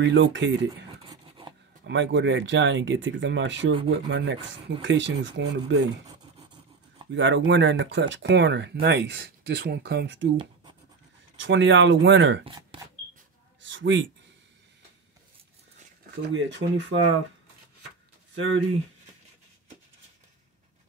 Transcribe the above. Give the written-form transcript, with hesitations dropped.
Relocated. I might go to that Giant and get tickets. I'm not sure what my next location is going to be. We got a winner in the clutch corner. Nice. This one comes through. $20 winner. Sweet. So we at 25, 30,